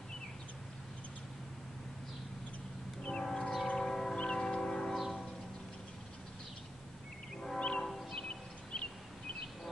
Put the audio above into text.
(no speech)